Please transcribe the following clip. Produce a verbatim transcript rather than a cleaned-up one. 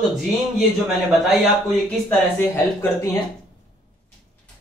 तो जीन ये जो मैंने बताई आपको ये किस तरह से हेल्प करती हैं।